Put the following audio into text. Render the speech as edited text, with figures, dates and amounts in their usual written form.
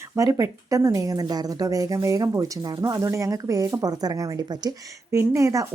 വരി പെട്ടെന്ന് നീങ്ങുന്നുണ്ടായിരുന്നു കേട്ടോ. വേഗം വേഗം പോയിട്ടുണ്ടായിരുന്നു. അതുകൊണ്ട് ഞങ്ങൾക്ക് വേഗം പുറത്തിറങ്ങാൻ വേണ്ടി പറ്റി. പിന്നെ ഏതാ.